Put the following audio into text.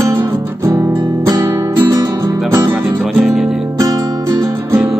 Kita masukkan intronya ini aja ya.